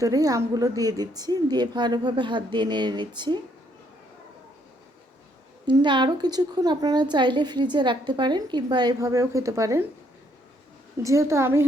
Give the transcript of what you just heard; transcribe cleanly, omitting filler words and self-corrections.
আমগুলো দিয়ে দিচ্ছি, দিয়ে ভালোভাবে হাত দিয়ে নেড়ে নিচ্ছি। আরও কিছুক্ষণ আপনারা চাইলে ফ্রিজে রাখতে পারেন কিংবা এভাবেও খেতে পারেন। যেহেতু আমি